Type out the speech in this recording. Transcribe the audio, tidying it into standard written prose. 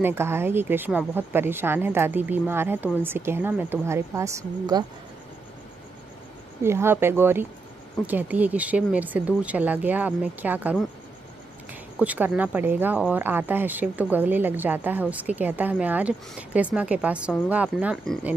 ने कहा है कि कृष्मा बहुत परेशान है, दादी बीमार है, तुम उनसे कहना मैं तुम्हारे पास सोऊंगा। यहाँ पे गौरी कहती है कि शिव मेरे से दूर चला गया, अब मैं क्या करूं, कुछ करना पड़ेगा। और आता है शिव तो गले लग जाता है उसके, कहता है मैं आज कृष्मा के पास सोऊंगा, अपना।